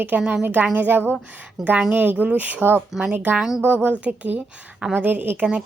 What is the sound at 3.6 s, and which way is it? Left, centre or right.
Speech, right.